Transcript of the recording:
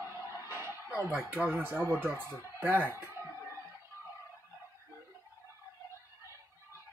Oh my god, nice elbow drop to the back.